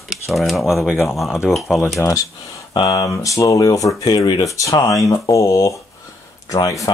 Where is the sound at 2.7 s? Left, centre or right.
Left.